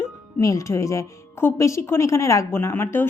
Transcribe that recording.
Melt হয়ে যায়। খুব বেশিক্ষণ এখানে রাখবো না, আমার তো।